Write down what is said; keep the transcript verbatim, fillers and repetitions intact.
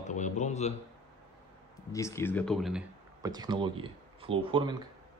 Матовая бронза. Диски изготовлены по технологии флоуформинг.